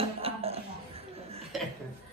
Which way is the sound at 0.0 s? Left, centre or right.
Centre.